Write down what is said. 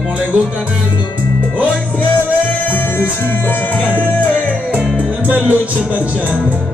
Como le gusta a Naldo, hoy se ve el peluche bachata.